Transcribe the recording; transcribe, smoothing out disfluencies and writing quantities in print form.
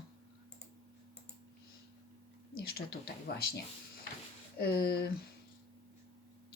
Jeszcze tutaj właśnie.